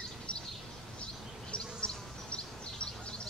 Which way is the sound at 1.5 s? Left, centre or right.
Left.